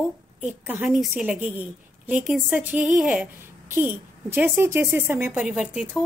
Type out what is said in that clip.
एक कहानी सी लगेगी, लेकिन सच यही है कि जैसे जैसे समय परिवर्तित हो।